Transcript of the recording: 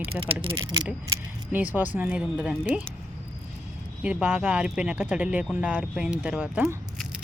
నీట్గా కడుగు పెట్టుకుంటే నీసు వాసన అనేది ఉండదండి. ఇది బాగా ఆరిపోయినాక, తడి లేకుండా ఆరిపోయిన తర్వాత.